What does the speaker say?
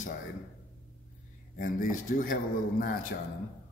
Side. And these do have a little notch on them.